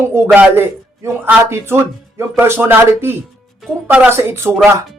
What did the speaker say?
Ugali, yung attitude, yung personality, kumpara sa itsura.